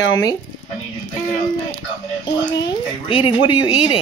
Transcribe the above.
Naomi? I need you to pick it up, man. You're coming in black. Eating. Eating. What are you eating?